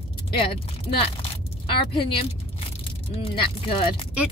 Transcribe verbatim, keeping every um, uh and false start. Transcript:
Yeah, not our opinion. Not good. It.